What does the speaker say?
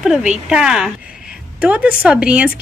Aproveitar todas as sobrinhas que